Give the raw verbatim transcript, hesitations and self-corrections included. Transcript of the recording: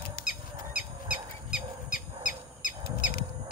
(no speech)